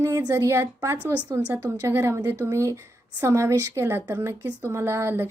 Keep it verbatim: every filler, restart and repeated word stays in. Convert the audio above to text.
जर या पाच वस्तूंचा तुमच्या घरामध्ये तुम्ही समावेश केला तर नक्कीच तुम्हाला.